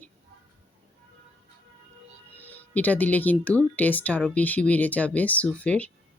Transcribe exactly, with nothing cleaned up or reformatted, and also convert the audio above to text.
এটা দিলে কিন্তু টেস্ট আরও বেশি বেড়ে যাবে স্যুপের।